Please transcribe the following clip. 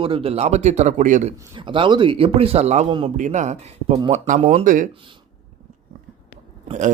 ஒரு லாபத்தை தரக்கூடியது. அதாவது எப்படி சார் லாபம் அப்படின்னா, இப்போ நம்ம வந்து